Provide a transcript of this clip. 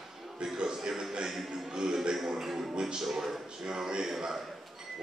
Because everything you do good, they want to do it with your ass. You know what I mean? Like,